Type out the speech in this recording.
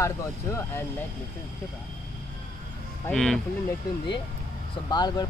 ఆడుకోవచ్చు. And net పైన full net ఉంది. సో బాల్ కూడా.